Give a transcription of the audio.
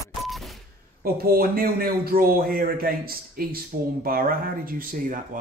Well, Paul, a 0-0 draw here against Eastbourne Borough. How did you see that one?